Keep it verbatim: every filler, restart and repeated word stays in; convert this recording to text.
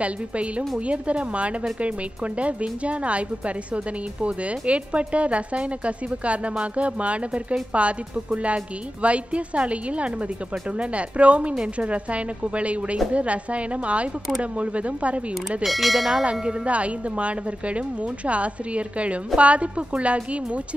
கல்வி பயிலும் உயர்தர மாணவர்கள் மேற்கொண்ட விஞ்ஞான ஆய்வு பரிசோதனையின் போது ஏற்பட்ட ரசாயன கசிவு காரணமாக மாணவர்கள் பாதிப்புக்குள்ளாகி வைத்தியசாலையில் அனுமதிக்கப்பட்டுள்ளனர். புரோமின் என்ற ரசாயன குவளை உடைந்து ரசாயனம் ஆய்வுக்கூடம் முழுவதும் பரவியுள்ளது. இதனால் அங்கிருந்த ஐந்து மாணவர்களும் மூன்று ஆசிரியர்களும் பாதிப்புக்குள்ளாகி மூச்சு